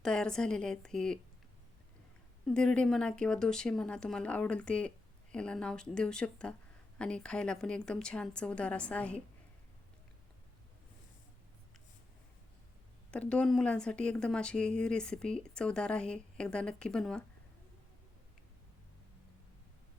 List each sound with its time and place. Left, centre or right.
0.0 s speech: centre
2.5 s speech: centre
13.1 s speech: centre